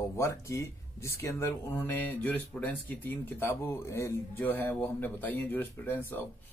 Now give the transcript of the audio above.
Work की, जिसके अंदर उन्होंने जूरिस्प्रूडेंस की तीन किताबों जो है वो हमने बताई हैं, जूरिस्प्रूडेंस ऑफ।